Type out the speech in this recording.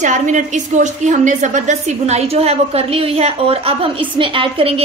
4 minute इस गोश्त की हमने ज़बरदस्त सी बुनाई जो है वो कर ली हुई है और अब हम इसमें ऐड करेंगे।